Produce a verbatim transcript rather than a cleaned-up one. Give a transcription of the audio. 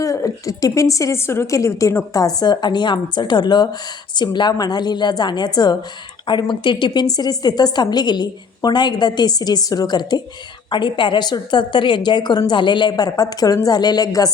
Tiffin series सुरू केली होती नुकताच आणि आमचं ठरलं शिमला मनालीला जाण्याचं आणि मग ती टिफिन सिरीज तिथंच थांबली गेली. पुन्हा एकदा ती सिरीज सुरू करते. आणि पॅराशूटचा तर एन्जॉय करून झालेलं आहे, बर्फात खेळून झालेलं आहे. घस.